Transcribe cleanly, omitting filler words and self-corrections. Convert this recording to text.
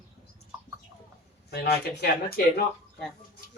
หน่อยๆแคนๆนะเจเนาะ จ้ะ